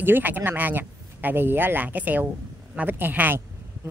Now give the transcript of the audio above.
Dưới 2.5A nha. Tại vì là cái cell Mavic Air 2.